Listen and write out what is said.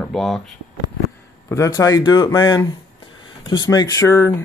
Blocks. But that's how you do it, man. Just make sure.